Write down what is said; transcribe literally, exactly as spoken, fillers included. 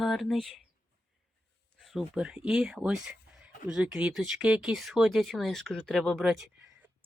Гарний. Супер. І ось вже квіточки якісь сходять. Ну, я ж кажу, треба брати.